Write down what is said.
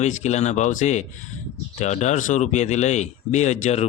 20 કિલોના ભાવ છે તે 1800 રૂપિયાથી લઈ 2000.